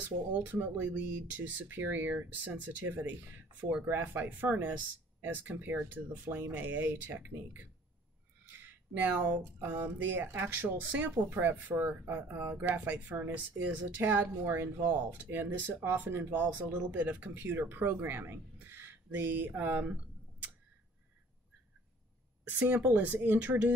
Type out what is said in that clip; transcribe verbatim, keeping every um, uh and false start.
Will ultimately lead to superior sensitivity for graphite furnace as compared to the flame A A technique. Now, um, the actual sample prep for a, a graphite furnace is a tad more involved, and this often involves a little bit of computer programming. The um, sample is introduced.